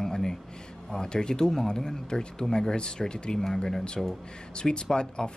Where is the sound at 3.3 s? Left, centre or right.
Centre.